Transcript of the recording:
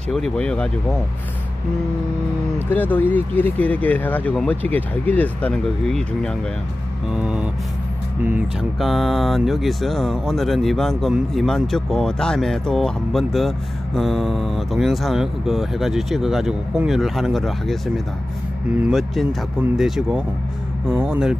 세월이 보여가지고 그래도 이렇게 이렇게 해가지고 멋지게 잘 길렸었다는 거, 그게 중요한 거야. 잠깐 여기서 오늘은 이만큼 이만 적고 다음에 또 한 번 더 동영상을 해가지고 찍어가지고 공유를 하는 거를 하겠습니다. 멋진 작품 되시고 오늘.